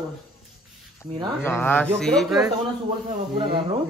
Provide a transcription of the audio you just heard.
Mira, yo creo que hasta una su bolsa de basura agarró.